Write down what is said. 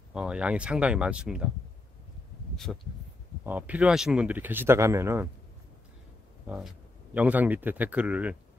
양이 상당히 많습니다. 그래서 필요하신 분들이 계시다가 하면은 영상 밑에 댓글을